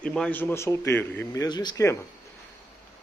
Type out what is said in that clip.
E mais uma solteiro, e mesmo esquema.